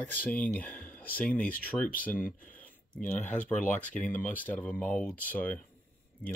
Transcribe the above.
Like seeing these troops, and you know, Hasbro likes getting the most out of a mold, so you